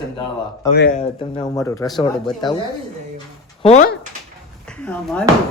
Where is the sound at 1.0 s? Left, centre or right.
Centre.